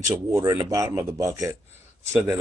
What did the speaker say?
Of water in the bottom of the bucket so that